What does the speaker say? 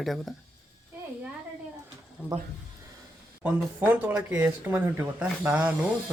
Ready ಆಗುದಾ? ಬಾ. ಒಂದು phone ತೊಗೊಳಕ್ಕೆ ಎಷ್ಟು ಮಂದಿ ಹೊಂಟಿ ಗೊತ್ತಾ? ನಾನು.